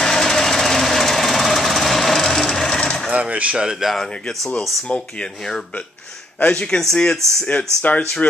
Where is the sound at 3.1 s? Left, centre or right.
Right.